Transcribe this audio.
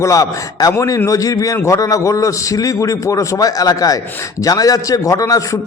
গোলাপ। এমনই নজিরবিহীন ঘটনা ঘটল শিলিগুড়ি পৌরসভা এলাকায়। জানা যাচ্ছে, ঘটনার।